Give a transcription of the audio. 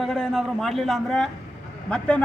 ಒಳಗಡೆ ಏನಾದರೂ ಮಾಡಲಿಲ್ಲ ಅಂದರೆ ಮತ್ತೆ.